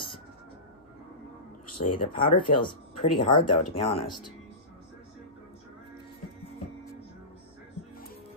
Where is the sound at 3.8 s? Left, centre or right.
Centre.